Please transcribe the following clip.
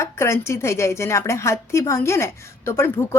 Crunchy થઈ જાય, જેને આપણે હાથથી ભાંગીએ ને તો પણ ભૂકો.